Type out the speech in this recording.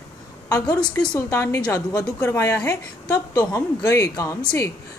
अगर उसके सुल्तान ने जादू वादू करवाया है तब तो हम गए काम से।